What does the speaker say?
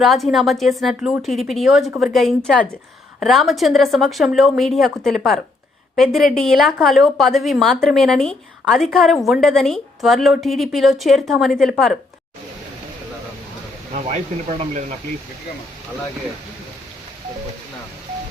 రాజీనామా చేసినట్లు టీడీపీ నియోజకవర్గ ఇన్ఛార్జ్ రామచంద్ర సమక్షంలో మీడియాకు తెలిపారు. పెద్దిరెడ్డి ఇలాకాలో పదవి మాత్రమేనని, అధికారం ఉండదని, త్వరలో టీడీపీలో చేరుతామని తెలిపారు. నా వాయిస్ వినపడడం లేదు నా, ప్లీజ్. అలాగే ఇక్కడికి వచ్చిన.